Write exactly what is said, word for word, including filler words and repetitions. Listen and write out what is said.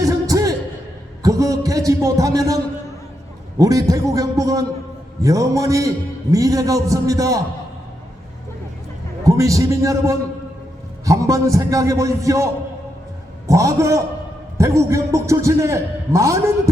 정치 그거 깨지 못하면은 우리 대구 경북은 영원히 미래가 없습니다. 구미 시민 여러분, 한번 생각해 보십시오. 과거 대구 경북 출신의 많은